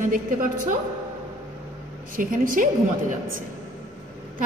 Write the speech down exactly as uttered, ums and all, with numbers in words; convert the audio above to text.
দেখতে পাচ্ছ, সেখানে সে ঘুমাতে যাচ্ছে।